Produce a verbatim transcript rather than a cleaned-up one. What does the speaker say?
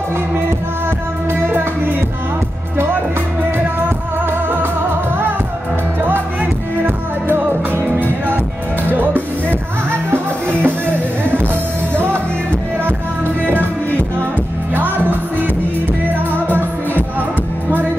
मेरा रंग रंगीला, जोगी मेरा, जोगी मेरा, जोगी मेरा, जोगी मेरा, जोगी मेरा, जोगी मेरा रंग रंगीला, याद उसी दी मेरा वसीला। मर।